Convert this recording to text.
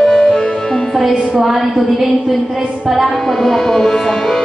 Un fresco alito di vento increspa l'acqua d'una pozza.